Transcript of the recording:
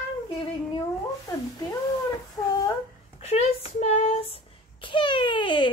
I'm giving you the beautiful Christmas cake.